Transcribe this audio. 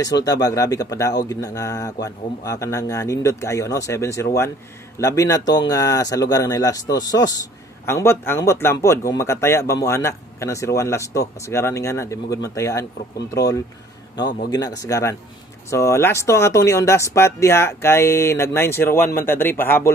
Resulta ba, grabe ka padaog gid na nga kuan, kanang nindot kayo, no, 701, labi na tong sa lugar nga lasto sos. Ang bot lampod kung makataya ba mo ana kanang 01 lasto, kasagaran ni nga na di mo gud matayaan control, no, mo gina kasagaran. So lasto ang atong ni on the spot diha kay nag 901 man ta diri, pahabol.